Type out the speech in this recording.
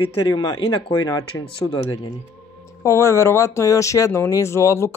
Kriterijuma i na koji način su dodeljeni. Ovo je verovatno još jedna u nizu odluka.